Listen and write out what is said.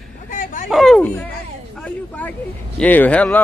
Okay, buddy. Oh. Are you biking? Yeah, hello.